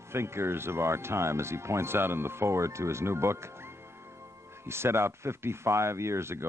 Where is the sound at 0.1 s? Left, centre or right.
Right.